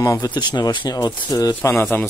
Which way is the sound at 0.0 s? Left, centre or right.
Left.